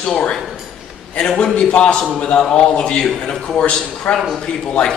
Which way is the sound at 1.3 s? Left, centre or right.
Centre.